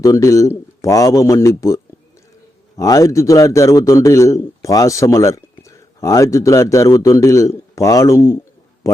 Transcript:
1 பாவ மன்னிப்பு, 1961 பாசமலர், 1961 பாலும்.